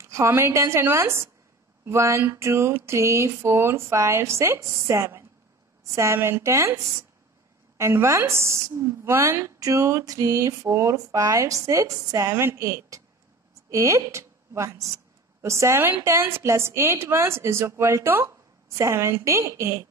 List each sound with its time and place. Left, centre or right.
0.0 s a woman's voice: right